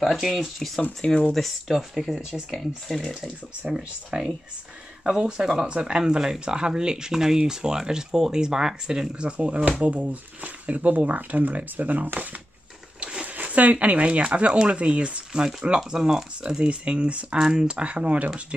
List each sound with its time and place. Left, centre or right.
0.4 s speech: centre
1.8 s speech: centre
5.7 s speech: right
13.0 s speech: right; by 16.3 s centre
16.4 s speech: right
17.4 s speech: centre